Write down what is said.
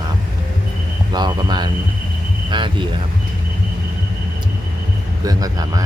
รอประมาณ 5 นาทีนะครับ เครื่องก็สามารถ